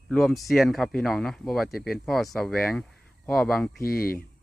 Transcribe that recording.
รวมเซียนครับพี่น้องเนาะบ่ว่าจะเป็นพ่อแสวงพ่อบางพี